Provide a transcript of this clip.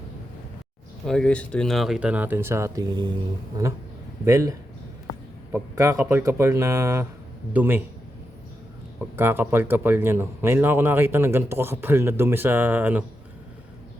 Okay guys, ito yung nakakita natin sa ating bell. Pagkakapal-kapal na dumi. Pagkakapal-kapal niya, no. Ngayon lang ako nakakita ng ganito kakapal na dumi sa ano.